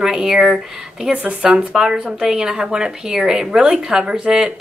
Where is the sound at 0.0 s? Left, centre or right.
Centre.